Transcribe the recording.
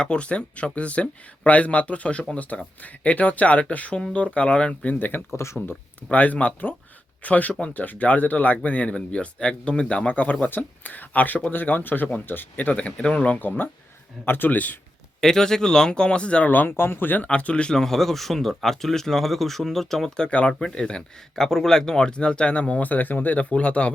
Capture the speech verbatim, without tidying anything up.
কাপড় সেম, সব কিছু সেম, প্রাইস মাত্র ছয়শো পঞ্চাশ টাকা। এটা হচ্ছে আরেকটা সুন্দর colour and print, দেখেন কত সুন্দর, প্রাইস মাত্র ছয়শো পঞ্চাশ। যার যেটা লাগবে নিয়ে নেবেন ভিউয়ার্স, একদমই ধামাকা অফার পাচ্ছেন। আটশো পঞ্চাশ গাউন ছয়শো পঞ্চাশ। এটা দেখেন, এটা কোনো লং কম না, আটচল্লিশ। এটা হচ্ছে একটু লং কম আছে, যারা লং কম খুঁজেন আটচল্লিশ লং হবে, খুব সুন্দর, আটচল্লিশ লং হবে, খুব সুন্দর চমৎকার কালার প্রিন্ট। এই দেখেন কাপড়গুলো একদম অরিজিনাল চায়না মোমো এর মধ্যে, এটা ফুল হাতা হবে।